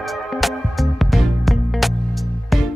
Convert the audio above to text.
(no speech)